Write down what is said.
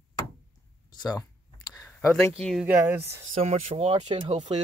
So, I thank you guys so much for watching. Hopefully.